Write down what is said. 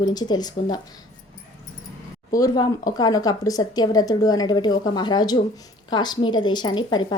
గురించి తెలుసుకుందాం. పూర్వం ఒకానొకప్పుడు సత్యవ్రతుడు అనేటువంటి ఒక మహారాజు కాశ్మీర దేశాన్ని.